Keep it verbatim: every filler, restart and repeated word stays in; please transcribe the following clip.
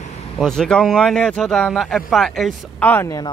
我是刚刚列车的那一百一十二年了。